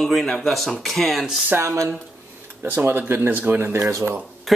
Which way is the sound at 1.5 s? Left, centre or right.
Right.